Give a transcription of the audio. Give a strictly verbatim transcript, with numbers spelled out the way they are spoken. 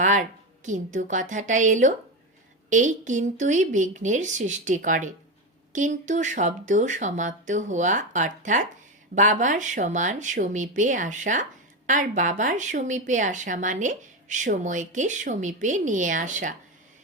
কিন্তু কথাটা এলো। এই কিন্তুই বিঘ্নের সৃষ্টি করে। কিন্তু শব্দ সমাপ্ত হওয়া অর্থাৎ বাবার সমান সমীপে আসা, আর বাবার সমীপে আসা মানে সময়কে সমীপে নিয়ে আসা।